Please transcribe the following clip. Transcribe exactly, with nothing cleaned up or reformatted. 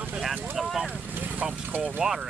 And the pump pumps cold water.